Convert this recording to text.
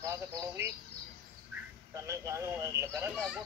के थोड़ो भी तने कहा लग्गा दा।